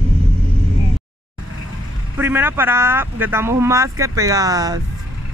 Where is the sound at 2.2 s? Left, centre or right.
Centre.